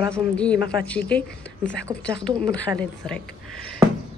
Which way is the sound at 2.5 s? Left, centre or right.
Centre.